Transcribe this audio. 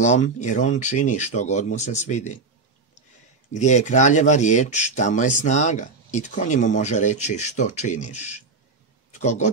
Jer on čini što god mu se svidi. Gdje je kraljeva riječ, tamo je snaga, i tko njemu može reći što činiš? Tko god